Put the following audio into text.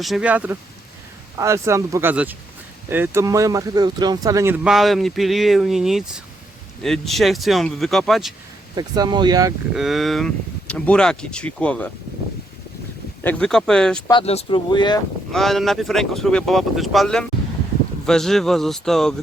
Straszny wiatr, ale chcę wam tu pokazać. To moją marchewkę, którą wcale nie dbałem, nie piliłem, ni nic. Dzisiaj chcę ją wykopać, tak samo jak buraki ćwikłowe. Jak wykopę szpadlem spróbuję, no ale najpierw ręką spróbuję, bo potem szpadlem. Warzywo zostało